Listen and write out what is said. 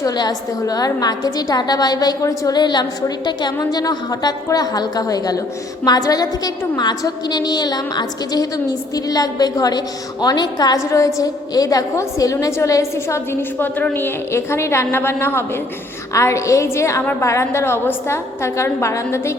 চলে আসতে হলো। আর মাকে যে tata bye bye করে চলে এলাম, শরীরটা কেমন যেন হঠাৎ করে হালকা হয়ে গেল। মাছ বাজার থেকে একটু মাছও কিনে নিয়ে এলাম। আজকে যেহেতু মিস্ত্রি লাগবে ঘরে, অনেক কাজ রয়েছে। এই দেখো সেলুনে চলে এসেছি সব জিনিসপত্র নিয়ে, এখানেই রান্নাবান্না হবে। আর এই যে আমার বারান্দার অবস্থা, তার কারণ বারান্দাতেই।